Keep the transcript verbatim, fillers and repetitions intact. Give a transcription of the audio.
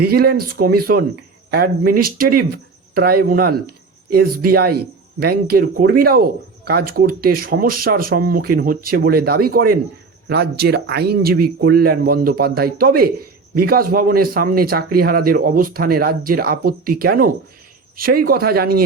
Vigilance Commission, Administrative Tribunal, S B I ব্যাংকের কর্মীরাও কাজ করতে সমস্যার সম্মুখীন হচ্ছে বলে দাবি করেন রাজ্যের আইনজীবী কল্যাণ বন্দ্যোপাধ্যায়। তবে বিকাশ ভবনের সামনে চাকরিহারাদের অবস্থানে রাজ্যের আপত্তি কেন, সেই কথা জানিয়ে।